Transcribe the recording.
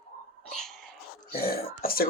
Aseku.